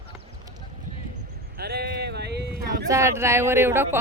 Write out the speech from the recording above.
अरे भाई. आमचा ड्रायव्हर एवढा.